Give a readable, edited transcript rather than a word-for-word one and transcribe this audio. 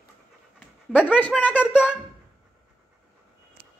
बदमाशपणा करतो.